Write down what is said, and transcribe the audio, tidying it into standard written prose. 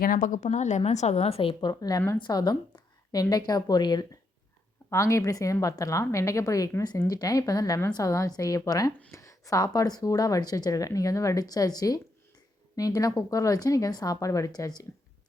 என்ன பார்க்க போனால் லெமன் சாதம் தான் செய்ய போகிறோம். லெமன் சாதம், வெண்டைக்காய் பொரியல். வாங்க எப்படி செய்யணும்னு பார்த்துடலாம். வெண்டைக்காய் பொரியல் ஏற்கனவே செஞ்சுட்டேன். இப்போ வந்து லெமன் சாதம் தான் செய்ய போகிறேன். சாப்பாடு சூடாக வடித்து வச்சுருக்கேன். இன்றைக்கி வந்து வடித்தாச்சு. நேற்றுலாம் குக்கரில் வச்சு இன்றைக்கி வந்து சாப்பாடு வடித்தாச்சு.